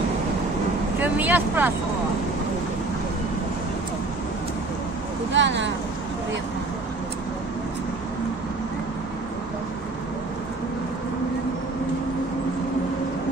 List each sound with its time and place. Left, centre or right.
1.0 s speech: centre
5.3 s speech: right